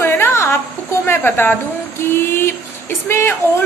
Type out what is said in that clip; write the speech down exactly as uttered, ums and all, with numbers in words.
है ना, आपको मैं बता दूं कि इसमें ऑल।